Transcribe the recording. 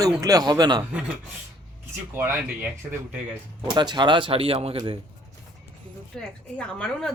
উঠলে হবে না, কিছু করার নেই, একসাথে উঠে গেছে। ওটা ছাড়া ছাড়িয়ে আমাকে দে। দুটো এই আমারও না।